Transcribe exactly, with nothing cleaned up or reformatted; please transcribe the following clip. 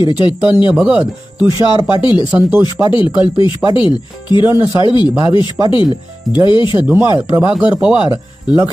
Chaitanya Bhagat, Tushar Patil, Santosh Patil, Kalpesh Patil, Kiran Salvi, Bhavesh Patil, Jayesh Dhumal, Prabhakar Pawar, Laksh.